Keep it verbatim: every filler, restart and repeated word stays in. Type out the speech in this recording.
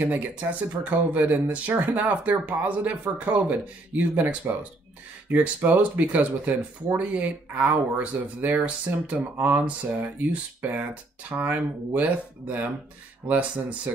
Can they get tested for COVID? And sure enough, they're positive for COVID. You've been exposed. You're exposed because within forty-eight hours of their symptom onset, you spent time with them less than six.